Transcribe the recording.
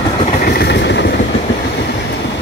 (no speech)